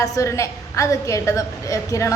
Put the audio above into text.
അസുരനെ. അത് കേട്ടതും കിരണം.